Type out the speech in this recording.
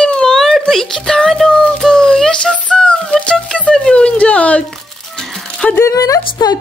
Vardı. İki tane oldu. Yaşasın. Bu çok güzel bir oyuncak. Hadi hemen aç tak.